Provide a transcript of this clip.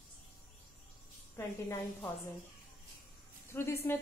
29,000. Through this method.